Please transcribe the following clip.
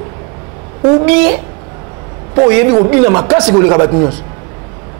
Ou bien mpo oyebi kobina makasi koleka bato nyonso.